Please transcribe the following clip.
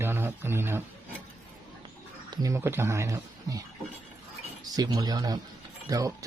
แล้วนะครับ ตรงนี้นะครับ ตรงนี้มันก็จะหายนะครับ นี่ สึกหมดแล้วนะครับ เดี๋ยว